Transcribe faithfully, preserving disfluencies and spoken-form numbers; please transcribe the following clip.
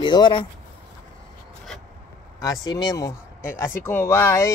Así mismo, así como va ella.